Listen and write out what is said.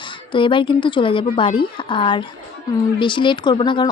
তো এবার কিন্তু চলে যাব বাড়ি, আর বেশি লেট করবো না, কারণ।